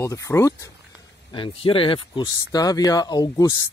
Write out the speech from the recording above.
All the fruit. And here I have Gustavia Augusta.